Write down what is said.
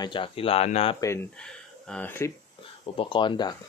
จากที่ร้านนะเป็น คลิปอุปกรณ์ดัก